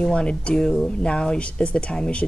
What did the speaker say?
You want to do, now is the time you should.